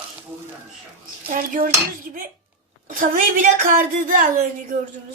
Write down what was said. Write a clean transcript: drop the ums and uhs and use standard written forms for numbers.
Yani gördüğünüz gibi tavayı bile kardırdı az önce gördüğünüz.